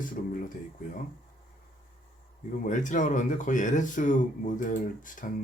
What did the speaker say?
룸밀러 되어 있고요. 이거 뭐 LT라고 그러는데 거의 LS 모델 비슷한.